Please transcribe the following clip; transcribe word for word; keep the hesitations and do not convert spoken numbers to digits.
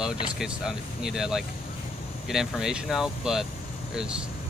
Just in case I need to like get information out, but there's